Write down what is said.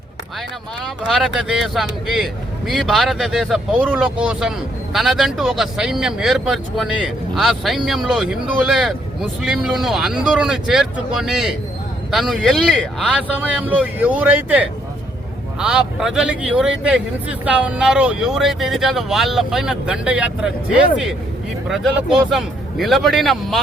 ఆయన మా భారతదేశంకి, మీ భారతదేశ పౌరుల కోసం తనదంటూ ఒక సైన్యం ఏర్పరచుకొని, ఆ సైన్యంలో హిందువులే ముస్లింలను అందరూ చేర్చుకొని తను వెళ్ళి ఆ సమయంలో ఎవరైతే ఆ ప్రజలకి ఎవరైతే హింసిస్తా ఉన్నారో, ఎవరైతే ఇది చేస్తా వాళ్ళ పైన దండయాత్ర చేసి ఈ ప్రజల కోసం నిలబడిన.